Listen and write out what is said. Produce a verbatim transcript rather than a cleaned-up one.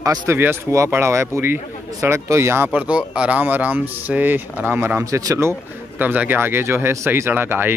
अस्त व्यस्त हुआ पड़ा हुआ है पूरी सड़क। तो यहाँ पर तो आराम आराम से आराम आराम से चलो, तब जाके आगे जो है सही सड़क आएगी।